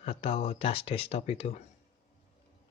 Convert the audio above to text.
atau cas desktop itu.